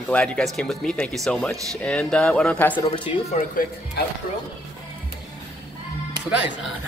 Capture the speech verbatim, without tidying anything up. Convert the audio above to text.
Glad you guys came with me. Thank you so much. And uh, why don't I pass it over to you for a quick outro? So guys, uh,